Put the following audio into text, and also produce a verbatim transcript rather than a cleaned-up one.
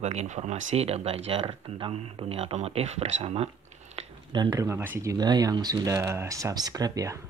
Bagi informasi dan belajar tentang dunia otomotif bersama. Dan terima kasih juga yang sudah subscribe ya.